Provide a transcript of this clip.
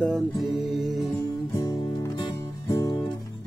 Tan ding.